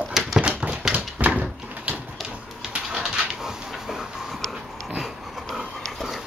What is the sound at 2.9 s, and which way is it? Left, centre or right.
Dog, centre.